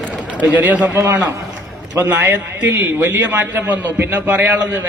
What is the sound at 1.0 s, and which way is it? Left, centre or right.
A man's voice, right.